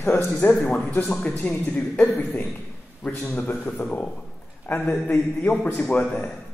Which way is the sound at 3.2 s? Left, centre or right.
Left.